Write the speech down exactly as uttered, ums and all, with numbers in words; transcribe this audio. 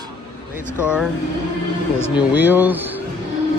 Nate's car has new wheels.